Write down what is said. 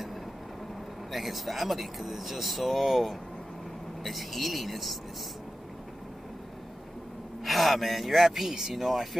And his family, because it's just so, it's healing. It's man, you're at peace, you know. I feel.